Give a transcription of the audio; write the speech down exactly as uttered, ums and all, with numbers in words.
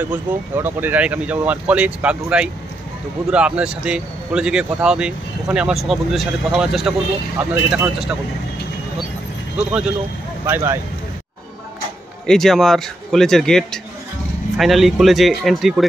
বসবো, অটো করে ডাইরেক্ট আমি যাবো আমার কলেজ বাগডোগরায়। তো বন্ধুরা, আপনাদের সাথে কলেজে গিয়ে কথা হবে, ওখানে আমার সকল বন্ধুদের সাথে কথা বলার চেষ্টা করবো, আপনাদেরকে দেখানোর চেষ্টা করবো। ততক্ষণের জন্য বাই বাই। এই যে আমার কলেজের গেট, ফাইনালি কলেজে এন্ট্রি করে।